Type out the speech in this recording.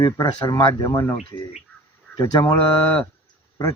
प्रसार माध्यमं नव्हते, त्याच्यामुळं.